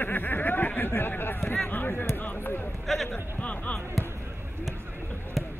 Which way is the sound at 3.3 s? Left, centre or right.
Left.